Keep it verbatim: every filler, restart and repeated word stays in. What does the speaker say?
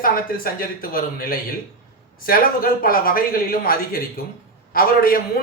ஸ்தானத்தில் சஞ்சரித்து வரும் நிலையில் செலவுகள் பல வகைகளிலும் அதிகரிக்கும். அவருடைய மூன்று.